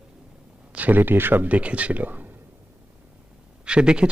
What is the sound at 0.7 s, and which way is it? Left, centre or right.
A man's voice, right.